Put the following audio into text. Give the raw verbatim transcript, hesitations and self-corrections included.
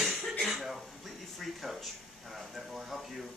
you know, completely free coach um, that will help you.